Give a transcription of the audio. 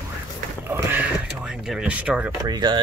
Go ahead and give it a start up for you guys.